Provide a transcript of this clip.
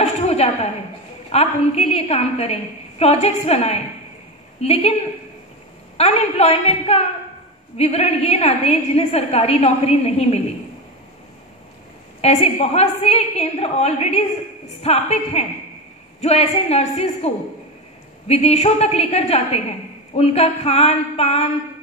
नष्ट हो जाता है। आप उनके लिए काम करें, प्रोजेक्ट्स बनाएं, लेकिन अनएम्प्लॉयमेंट का विवरण ये ना दें जिन्हें सरकारी नौकरी नहीं मिली। ऐसे बहुत से केंद्र ऑलरेडी स्थापित हैं जो ऐसे नर्सेज को विदेशों तक लेकर जाते हैं, उनका खान पान।